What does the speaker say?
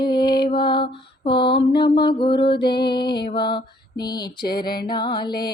దేవా, ఓం నమ గురుదేవా, నీ చరణాలే.